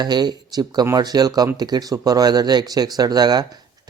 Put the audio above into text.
आहे chief commercial कम ticket सुपरवायझरच्या 161 जागा.